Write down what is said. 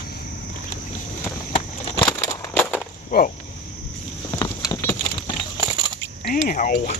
Whoa. Ow.